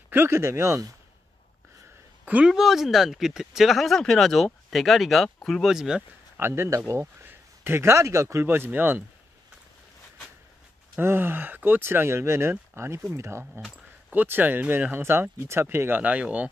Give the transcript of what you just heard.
그렇게 되면 굵어진다는, 제가 항상 표현하죠. 대가리가 굵어지면 안 된다고. 대가리가 굵어지면 꽃이랑 열매는 안 이쁩니다. 꽃이랑 열매는 항상 2차 피해가 나요.